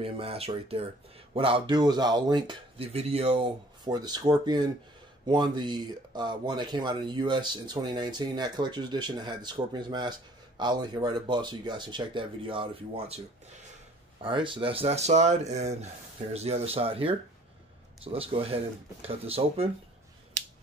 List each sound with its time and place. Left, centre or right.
0.0 s speech: right
14.2 s speech: right